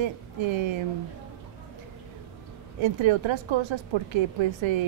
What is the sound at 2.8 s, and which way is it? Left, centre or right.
Speech, right.